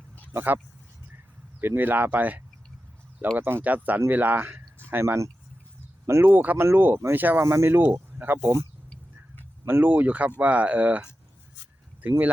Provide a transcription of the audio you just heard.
นะครับ เป็นเวลาไป เราก็ต้องจัดสรรเวลาให้มัน มันรู้ครับมันรู้มันไม่ใช่ว่ามันไม่รู้นะครับ ผม มันรู้อยู่ครับว่า ถึงเวลา